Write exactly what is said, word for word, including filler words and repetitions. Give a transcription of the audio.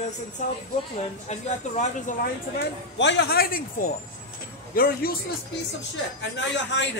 In South Brooklyn and you're at the Riders Alliance event? Why are you hiding for? You're a useless piece of shit and now you're hiding.